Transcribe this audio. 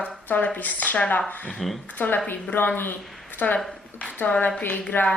Kto lepiej strzela, kto lepiej broni, kto lepiej gra.